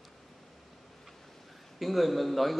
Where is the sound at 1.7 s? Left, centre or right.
Centre.